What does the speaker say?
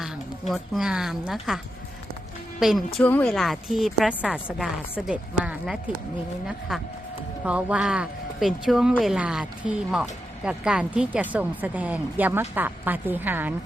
งดงามนะคะ เป็นช่วงเวลาที่พระศาสดาเสด็จมาณถิ่นนี้นะคะ เพราะว่าเป็นช่วงเวลาที่เหมาะกับการที่จะทรงแสดงยมกะปาฏิหาริย์